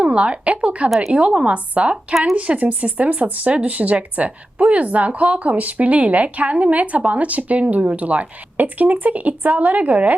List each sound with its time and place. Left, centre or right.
0.0 s a woman's voice: right